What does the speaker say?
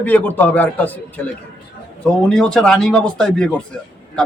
বিয়ে করতে হবে আরেকটা ছেলেকে। তো উনি হচ্ছে রানিং অবস্থায় বিয়ে করছে।